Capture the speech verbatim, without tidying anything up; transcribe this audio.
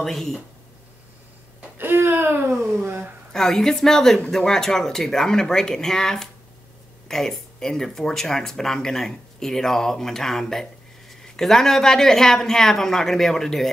The heat. Ew. Oh, you can smell the, the white chocolate too, but I'm gonna break it in half. Okay, it's into four chunks, but I'm gonna eat it all at one time. But 'cause I know if I do it half and half, I'm not gonna be able to do it.